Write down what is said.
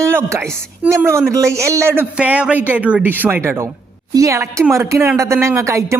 Hello guys, ഇന്ന് നമ്മൾ വന്നിട്ടുള്ള എല്ലാവരുടെയും ഫേവറേറ്റ് ആയിട്ടുള്ള ഡിഷുമായിട്ടോ. ഈ ഇളക്കി മറിക്കിന് കണ്ടാൽ തന്നെ നിങ്ങൾക്ക് ഐറ്റം.